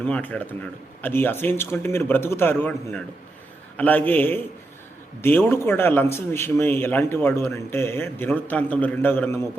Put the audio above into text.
మాట్లాడుతున్నాడు. అది అసహించుకుంటే మీరు బ్రతుకుతారు అంటున్నాడు. అలాగే దేవుడు కూడా లంచం విషయమై ఎలాంటి వాడు అని అంటే దినవృత్తాంతంలో 2వ గ్రంథము.